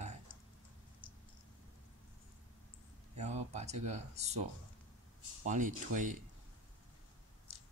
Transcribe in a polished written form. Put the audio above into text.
然后把这个锁往里推。